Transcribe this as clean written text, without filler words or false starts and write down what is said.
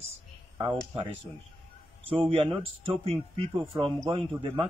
Our operations. So we are not stopping people from going to the market.